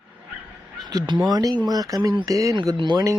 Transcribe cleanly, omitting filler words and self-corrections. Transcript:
Good morning, mga kamintin. Good morning.